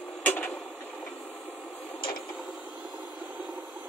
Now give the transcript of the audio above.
(no speech)